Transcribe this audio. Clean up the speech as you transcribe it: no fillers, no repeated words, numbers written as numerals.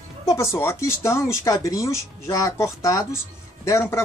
Bom, pessoal, aqui estão os caibrinhos já cortados. Deram para